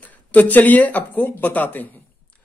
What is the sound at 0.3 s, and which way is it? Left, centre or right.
Speech, left.